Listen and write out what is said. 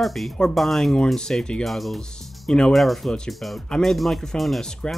Sharpie, or buying orange safety goggles. You know, whatever floats your boat. I made the microphone a scrap.